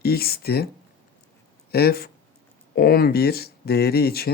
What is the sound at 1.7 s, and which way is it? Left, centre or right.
Speech, left.